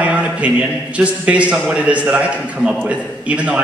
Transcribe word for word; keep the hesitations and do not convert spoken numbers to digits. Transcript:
My own opinion, just based on what it is that I can come up with, even though